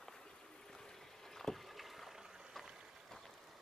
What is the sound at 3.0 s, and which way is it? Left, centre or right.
Vehicle, centre.